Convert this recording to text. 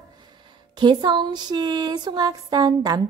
개성시 송악산 남.